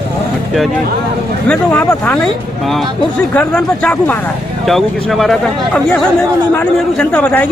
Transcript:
अच्छा जी। मैं तो वहाँ पर था नहीं। हाँ। उसकी गर्दन पर चाकू मारा है। चाकू किसने मारा था? अब ये सब मेरे को नहीं मालूम, ये तो जनता बताएगी।